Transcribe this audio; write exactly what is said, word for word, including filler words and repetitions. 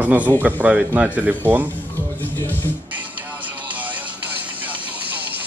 Можно звук отправить на телефон.